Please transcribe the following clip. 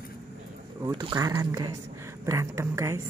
Oh, tukaran guys. Berantem guys.